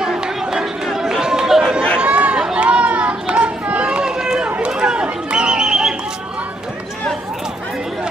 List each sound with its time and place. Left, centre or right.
0.0 s crowd: centre
0.8 s chatter: centre
2.0 s run: right
2.4 s chatter: right
4.6 s run: right
5.3 s a sound: right